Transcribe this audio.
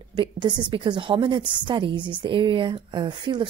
This is because hominid studies is the area, field of